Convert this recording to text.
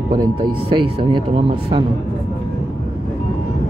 46, Avenida Tomás Marsano.